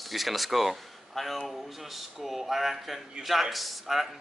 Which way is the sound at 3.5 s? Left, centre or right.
Centre.